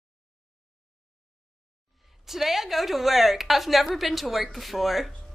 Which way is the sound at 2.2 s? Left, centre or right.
Centre.